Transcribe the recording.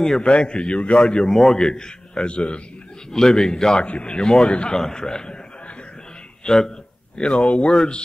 Your banker, you regard your mortgage as a living document, your mortgage contract. That, you know, words.